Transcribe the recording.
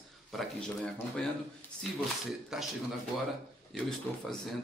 Para quem já vem acompanhando, se você está chegando agora, eu estou fazendo.